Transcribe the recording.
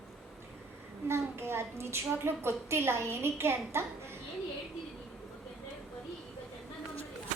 ನನಗೆ ಅದು ನಿಜವಾಗ್ಲೂ ಗೊತ್ತಿಲ್ಲ ಏನಕ್ಕೆ ಅಂತ. ಏನು ಹೇಳ್ತೀರಿ ನೀವು ಇದ್ರ ಬಗ್ಗೆ? ಅಂದ್ರೆ ಬರೀ ಈಗ ಚಂದನ್ ಅವ್ರ ಮೇಲೆ.